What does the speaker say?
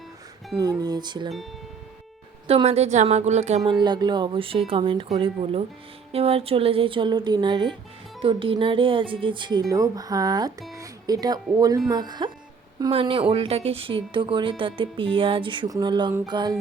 নিয়ে নিয়েছিলাম। তোমাদের জামাগুলো কেমন লাগলো অবশ্যই কমেন্ট করে বলো। এবার চলে যাই চলো ডিনারে। তো ডিনারে আজকে ছিল ভাত, এটা ওল মাখা, মানে ওলটাকে সিদ্ধ করে তাতে পেঁয়াজ, শুকনো লঙ্কা,